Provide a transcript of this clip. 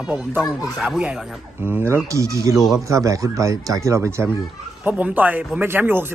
เพราะผมต้องปรึกษาผู้ใหญ่ก่อนครับ แล้วกี่กิโลครับถ้าแบกขึ้นไปจากที่เราเป็นแชมป์อยู่ เพราะผมต่อยผมเป็นแชมป์อยู่